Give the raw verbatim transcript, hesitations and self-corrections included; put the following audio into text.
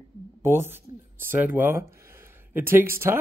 Both said, well, it takes time.